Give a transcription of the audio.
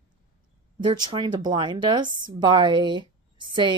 They're trying to blind us by saying